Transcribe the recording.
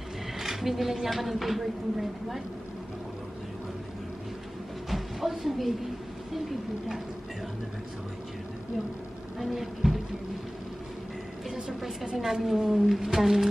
Binilhan niya ako ng favorite kong bread. What? Bak orada yukarıda görünüyor. Also, baby. Thank you for that. Anne belki sabah içeride. Yok. Anne yok bitirdi. Isa-surprise kasi namin yung nanay.